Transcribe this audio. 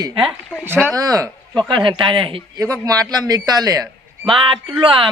હે? પૈસા. હા. ચોકન હંતાડ્યા હે. એ કોક માટલા મેકતા લે. માટલો.